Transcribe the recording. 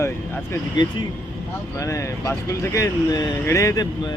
আজকে গেছি মানে বাসকুল থেকে হেঁটে হেঁটে।